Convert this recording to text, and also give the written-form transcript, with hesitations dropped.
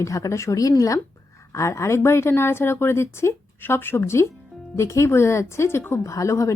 ঢাকাটা সরিয়ে নিলাম আর আরেকবার এটা নাড়াচাড়া করে দিচ্ছি। সব সবজি দেখেই বোঝা যাচ্ছে যে খুব ভালোভাবে।